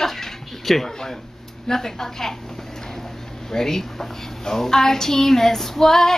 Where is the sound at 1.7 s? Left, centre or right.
Centre.